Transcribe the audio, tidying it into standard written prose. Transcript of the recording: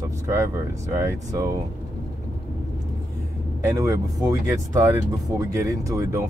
Subscribers, right? So anyway, before we get started, before we get into it, don't